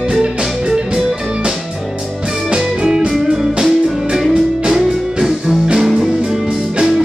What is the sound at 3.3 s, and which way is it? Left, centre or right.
Music, centre.